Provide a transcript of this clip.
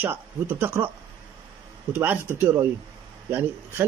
وانت بتقرا وتبقى عارف انت بتقرا إيه. يعني خلي.